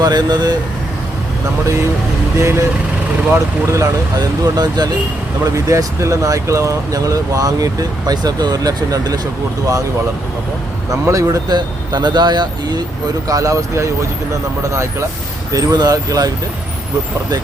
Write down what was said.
പറയുന്നത് നമ്മുടെ ഈ ഇന്ത്യയിൽ ഒരുപാട് കൂടുതലാണ്. അതെന്തുകൊണ്ടാണെന്ന് വെച്ചാൽ നമ്മൾ വിദേശത്തുള്ള നായ്ക്കളെ ഞങ്ങൾ വാങ്ങിയിട്ട് പൈസ ഒക്കെ 1 ലക്ഷം 2 ലക്ഷം ഒക്കെ കൊടുത്ത് വാങ്ങി വളർത്തും. അപ്പോൾ നമ്മളിവിടുത്തെ തനതായ ഈ ഒരു കാലാവസ്ഥയായി യോജിക്കുന്ന നമ്മുടെ നായ്ക്കളെ തെരുവ് നായ്ക്കളായിട്ട് പുറത്തേക്ക്.